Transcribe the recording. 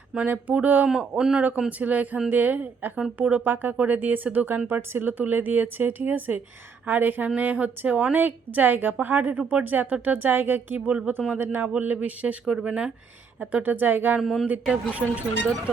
মানে পুরো অন্যরকম ছিল এখান দিয়ে, এখন পুরো পাকা করে দিয়েছে, দোকানপাট ছিল তুলে দিয়েছে, ঠিক আছে। আর এখানে হচ্ছে অনেক জায়গা, পাহাড়ের উপর যে এতটা জায়গা কি বলবো তোমাদের, না বললে বিশ্বাস করবে না, এতটা জায়গা। আর মন্দিরটা ভীষণ সুন্দর। তো।